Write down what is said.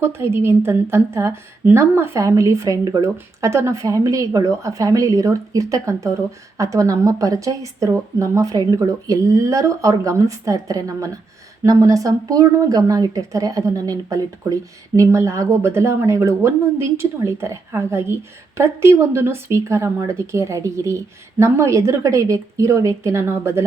ಇದ್ದೀವಿ ಅಂತ ನಮ್ಮ ಫ್ಯಾಮಿಲಿ ಫ್ರೆಂಡ್ಗಳು ಅಥವಾ ನಮ್ಮ ಫ್ಯಾಮಿಲಿಗಳು, ಆ ಫ್ಯಾಮಿಲಿಲಿ ಇರ್ತಕ್ಕಂಥವ್ರು ಅಥವಾ ನಮ್ಮ ಪರಿಚಯಸ್ಥರು, ನಮ್ಮ ಫ್ರೆಂಡ್ಗಳು ಎಲ್ಲರೂ ಅವ್ರು ಗಮನಿಸ್ತಾ ಇರ್ತಾರೆ. ನಮ್ಮನ್ನು ಸಂಪೂರ್ಣವಾಗಿ ಗಮನ ಇಟ್ಟಿರ್ತಾರೆ. ಅದನ್ನು ನೆನಪಲ್ಲಿಟ್ಕೊಳ್ಳಿ. ನಿಮ್ಮಲ್ಲಿ ಆಗೋ ಬದಲಾವಣೆಗಳು ಒಂದೊಂದು ಇಂಚು ಅಳೀತಾರೆ. ಹಾಗಾಗಿ ಪ್ರತಿಯೊಂದನ್ನು ಸ್ವೀಕಾರ ಮಾಡೋದಕ್ಕೆ ರೆಡಿ ಇರಿ. ನಮ್ಮ ಎದುರುಗಡೆ ಇರೋ ವ್ಯಕ್ತಿನ ನಾವು.